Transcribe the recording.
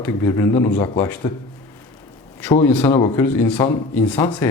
Artık birbirinden uzaklaştı. Çoğu insana bakıyoruz, insan insan.